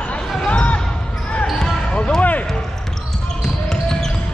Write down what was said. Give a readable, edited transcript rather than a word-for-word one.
All the way.